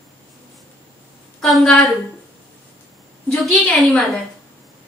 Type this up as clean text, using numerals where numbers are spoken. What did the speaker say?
Kangaroo, जो कि एक एनिमल है।